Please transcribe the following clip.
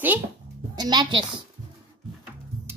See? It matches.